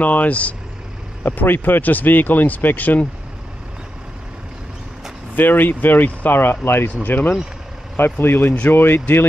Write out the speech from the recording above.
Organise a pre-purchase vehicle inspection. Very, very thorough, ladies and gentlemen. Hopefully you'll enjoy dealing.